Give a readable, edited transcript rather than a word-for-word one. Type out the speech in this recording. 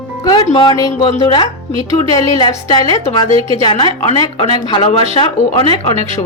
Good morning বন্ধুরা, Mithu daily লাইফস্টাইলে তোমাদেরকে জানাই অনেক অনেক ভালোবাসা ও অনেক অনেক।